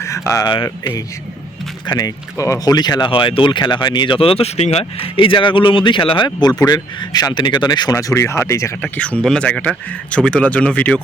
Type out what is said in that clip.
আর এইখানে হোলি খেলা হয়, দোল খেলা হয়, নিয়ে যত যত শুটিং হয় এই জায়গাগুলোর মধ্যেই খেলা হয়। বোলপুরের শান্তিনিকেতনের সোনাঝুরির হাট, এই জায়গাটা কি সুন্দর না জায়গাটা, ছবি তোলার জন্য, ভিডিও।